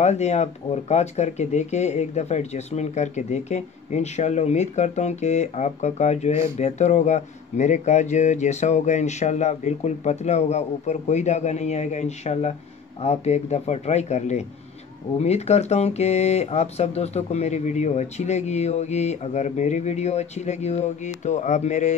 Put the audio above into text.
दें आप और काज करके देखें, एक दफ़ा एडजस्टमेंट करके देखें। इंशाअल्लाह उम्मीद करता हूँ कि आपका काज जो है बेहतर होगा, मेरे काज जैसा होगा इंशाअल्लाह, बिल्कुल पतला होगा, ऊपर कोई धागा नहीं आएगा इंशाअल्लाह। आप एक दफ़ा ट्राई कर लें। उम्मीद करता हूँ कि आप सब दोस्तों को मेरी वीडियो अच्छी लगी होगी। अगर मेरी वीडियो अच्छी लगी होगी तो आप मेरे।